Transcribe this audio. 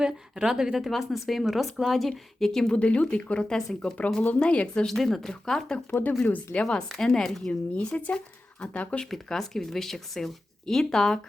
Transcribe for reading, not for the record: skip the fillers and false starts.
Рада вітати вас на своєму розкладі, яким буде лютий, коротесенько про головне, як завжди, на трьох картах подивлюсь для вас енергію місяця, а також підказки від вищих сил. І так.